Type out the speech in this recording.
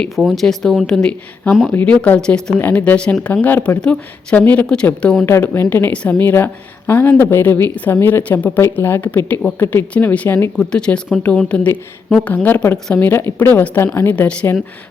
Phone చేస్తూ ఉంటుంది. అమ్మ వీడియో కాల్ చేస్తుంది అని దర్శన్ కంగారు పడుతూ సమీరకు చెబుతూ ఉంటాడు. వెంటనే సమీర ఆనంద భైరవి సమీర చెంపపై లాగిపెట్టి ఒక్కటిచ్చిన విషయాన్ని గుర్తు చేసుకుంటూ ఉంటుంది. నువ్వు కంగారు పడకు సమీర, ఇప్పుడే వస్తాను అని దర్శన్.